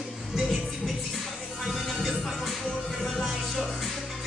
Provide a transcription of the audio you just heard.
The itsy bitsy spider climbing up your spinal cord, paralyze you.